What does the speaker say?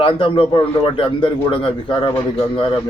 ప్రాంతం లోపల ఉన్నటువంటి అందరు కూడా వికారాబాద్, గంగారం,